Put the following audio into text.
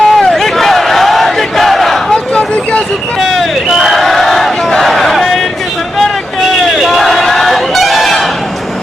ಸರ್ಕಾರಕ್ಕೆ.